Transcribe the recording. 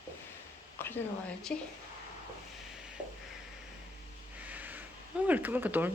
가지러 와야지. 이렇게 보니까 넓.